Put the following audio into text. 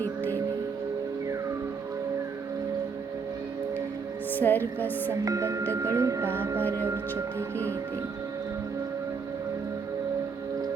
ಇದ್ದೇನೆ. ಸರ್ವ ಸಂಬಂಧಗಳು ಬಾಬಾರವ್ರ ಜೊತೆಗೆ ಇದೆ.